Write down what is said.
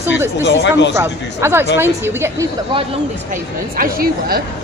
All that this has come from. As I explained to you, we get people that ride along these pavements, as you were.